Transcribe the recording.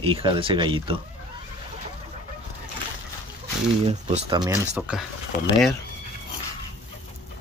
Hija de ese gallito. Y pues también les toca comer.